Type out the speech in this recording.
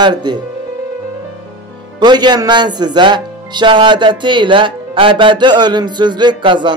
Bugün mən sizə şəhadəti ilə əbədi ölümsüzlük qazanan.